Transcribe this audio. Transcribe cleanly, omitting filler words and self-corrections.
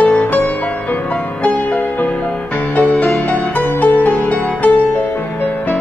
(no speech)